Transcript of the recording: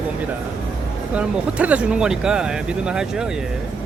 봅니다. 그거는 뭐 호텔에다 주는 거니까, 예, 믿을만 하죠. 예.